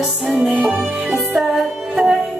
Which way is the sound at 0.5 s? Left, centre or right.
Right.